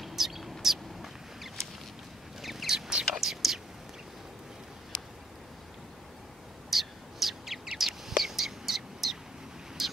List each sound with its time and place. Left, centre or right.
0.0 s bird: centre
2.4 s a sound: centre
2.7 s whispering: right
3.2 s whispering: centre
6.7 s bird: centre
8.1 s whispering: centre
9.8 s vehicle: centre